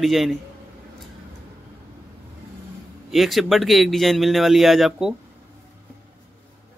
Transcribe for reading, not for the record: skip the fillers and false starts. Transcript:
Design है, एक से बढ़ के एक डिजाइन मिलने वाली है आज आपको।